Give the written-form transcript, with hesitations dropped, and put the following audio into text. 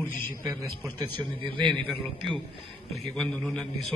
Chirurgici per l'esportazione di reni per lo più, perché quando non hanno i soldi.